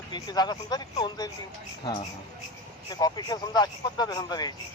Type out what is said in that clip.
त्याची जागा समजा रिक्त होऊन जाईल ती. हां हां. एक ऑफिशियल समजा अशी पद्धत आहे समजा द्यायची.